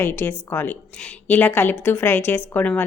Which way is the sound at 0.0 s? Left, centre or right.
Left.